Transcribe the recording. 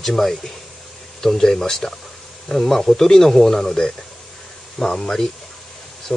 1枚飛んじゃいました。まあほとりの方なので、まああんまりそ